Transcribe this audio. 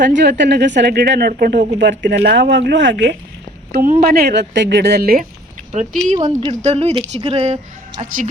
ಸಂಜೆ ಹೊತ್ತೆಲ್ಲ ಸಲ ಗಿಡ ನೋಡ್ಕೊಂಡು ಹೋಗಿ ಬರ್ತೀನಲ್ಲ, ಆವಾಗಲೂ ಹಾಗೆ ತುಂಬಾ ಇರುತ್ತೆ ಗಿಡದಲ್ಲಿ. ಪ್ರತಿ ಒಂದು ಗಿಡದಲ್ಲೂ ಇದೆ ಚಿಗುರು. ಆ ಚಿಗುರು.